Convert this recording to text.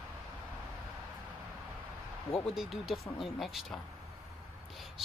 What would they do differently next time?